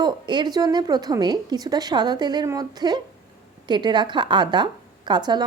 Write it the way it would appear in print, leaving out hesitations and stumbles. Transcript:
তো এর জন্যে প্রথমে কিছুটা সাদা তেলের মধ্যে কেটে রাখা আদা, কাঁচা।